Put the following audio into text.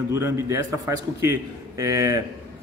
Dura ambidestra faz com que